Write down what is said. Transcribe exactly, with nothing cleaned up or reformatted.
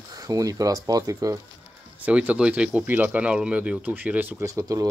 Unii pe la spate, că se uită doi trei copii la canalul meu de YouTube și restul crescătorilor.